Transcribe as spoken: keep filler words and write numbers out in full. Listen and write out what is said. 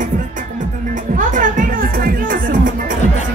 Otro menos mañoso.